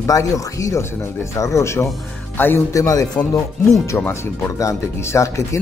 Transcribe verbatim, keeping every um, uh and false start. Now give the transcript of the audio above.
Varios giros en el desarrollo, hay un tema de fondo mucho más importante quizás que tiene.